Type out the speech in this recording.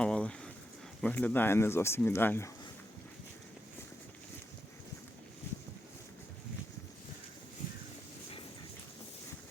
Але виглядає не зовсім ідеально.